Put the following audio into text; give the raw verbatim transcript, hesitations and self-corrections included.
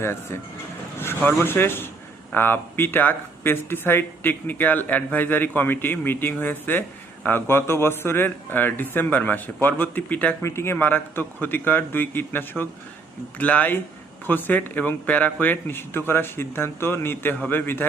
আছে। সর্বশেষ PTAC, Pesticide Technical Advisory Committee meeting হয়েছে গত বছরের ডিসেম্বর মাসে। পরবর্তী পিটাক মিটিংয়ে মারাত্মক ক্ষতিকর দুই কীটনাশক গ্লাইফোসেট এবং প্যারাকোয়েট নিষিদ্ধ করার সিদ্ধান্ত নিতে হবে বিধায়।